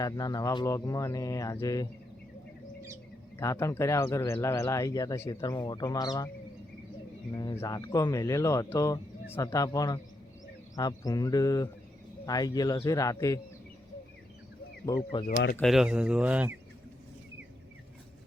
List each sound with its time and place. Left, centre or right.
0.0 s speech: centre
3.3 s speech: centre
7.3 s speech: centre
14.8 s speech: centre
15.3 s speech: left
15.5 s speech: centre